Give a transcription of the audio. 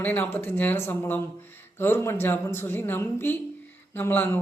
45,000 சம்பளம், கவர்மெண்ட் ஜாப்னு சொல்லி நம்பி நம்மளை அங்கே.